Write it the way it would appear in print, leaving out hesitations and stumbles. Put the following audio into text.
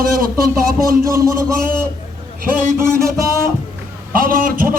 অত্যন্ত আপনজন মনে করে সেই দুই নেতা আমার ছোট।